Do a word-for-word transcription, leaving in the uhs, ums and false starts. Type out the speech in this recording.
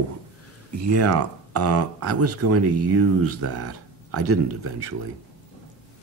Yeah, uh, I was going to use that. I didn't eventually.